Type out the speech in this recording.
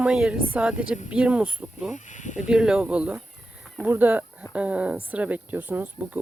Yeri sadece bir musluklu ve bir lavabolu. Burada sıra bekliyorsunuz. Bu